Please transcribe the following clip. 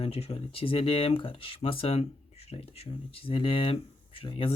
Önce şöyle çizelim, karışmasın. Şurayı da şöyle çizelim. Şuraya yazı.